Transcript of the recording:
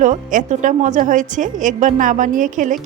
এতটা মজা হয়েছে, একবার না বানিয়ে খেলে।